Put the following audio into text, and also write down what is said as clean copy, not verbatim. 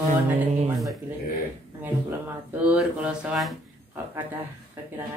Ngaten kemawon, Mbak Bilih. Anggen kula matur, kula sowan kok kathah kekirangan.